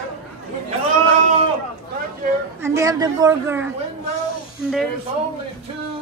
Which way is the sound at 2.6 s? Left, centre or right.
Centre.